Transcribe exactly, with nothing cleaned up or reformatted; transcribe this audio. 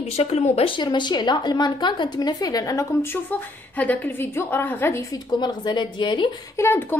بشكل مباشر ماشي على المانكان. كنتمنى فعلا انكم تشوفوا هذاك الفيديو، راه غادي يفيدكم الغزالات ديالي. الا عندكم.